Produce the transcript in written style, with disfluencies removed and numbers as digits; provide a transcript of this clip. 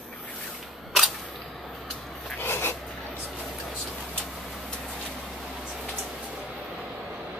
(no speech)